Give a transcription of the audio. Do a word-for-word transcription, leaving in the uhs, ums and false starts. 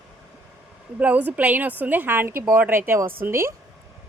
Blouse plain వస్తుంది, హ్యాండ్కి border అయితే వస్తుంది.